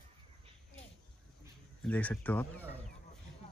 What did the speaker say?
देख सकते हो आप।